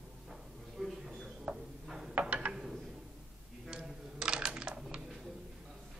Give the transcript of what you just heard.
Восточная. И так не называемый.